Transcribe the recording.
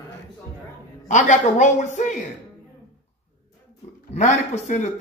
I got to roll with sin. 90% of